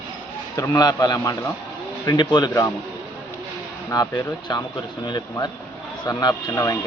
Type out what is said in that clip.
తిరుమలాయపాలెం మండలం, పిండిపోలు గ్రామం. నా పేరు చామకూరి సునీల్ కుమార్, సన్నాప్ చిన్న వెంకయ్య.